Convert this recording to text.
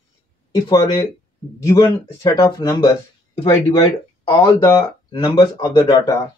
If for a given set of numbers, if I divide all the numbers of the data